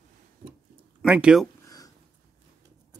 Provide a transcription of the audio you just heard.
Thank you.